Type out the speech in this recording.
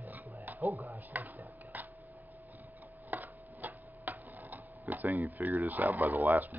Oh gosh, look at that guy. Good thing you figured this out by the last